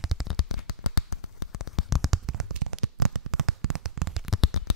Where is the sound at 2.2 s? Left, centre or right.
Right.